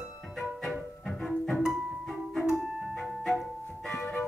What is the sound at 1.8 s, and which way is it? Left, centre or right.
Music, centre.